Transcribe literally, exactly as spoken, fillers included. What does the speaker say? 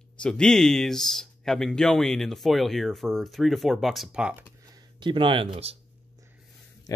So these have been going in the foil here for three to four bucks a pop. Keep an eye on those.